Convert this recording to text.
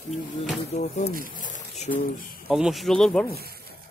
150 деп атам. Алмашуу жолдору барбы?